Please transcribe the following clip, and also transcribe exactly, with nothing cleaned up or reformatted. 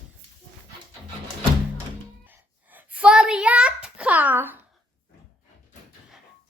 Wariatka!